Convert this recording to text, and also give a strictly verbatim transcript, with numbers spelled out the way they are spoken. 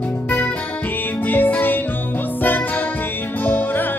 Iby'isi ni ubusa nshuti.